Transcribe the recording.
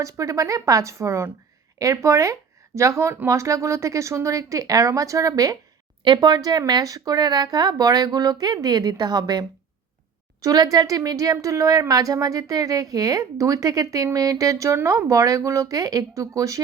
পরিমাণে পাঁচফোড়ন। এরপরে যখন মশলাগুলো থেকে সুন্দর একটি অ্যারোমা ছড়াবে, এ পর্যায়ে ম্যাশ করে রাখা বড়াইগুলোকে দিয়ে দিতে হবে। চুলার জালটি মিডিয়াম টু লোয়ের মাঝামাঝিতে রেখে 2 থেকে 3 মিনিটের জন্য বড়াইগুলোকে একটু কষিয়ে।